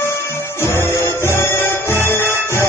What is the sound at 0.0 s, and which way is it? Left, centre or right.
Music, left.